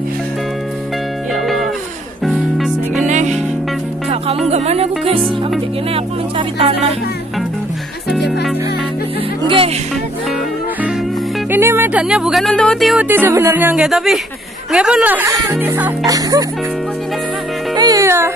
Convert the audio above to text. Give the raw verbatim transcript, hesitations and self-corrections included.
Ya Allah. Saya gini, gak kamu gak mana aku guys. Aku jadi gini, aku mencari tanah. Nggih. Ini medannya bukan untuk uti-uti sebenarnya nggih, tapi nggih pun lah. Iya.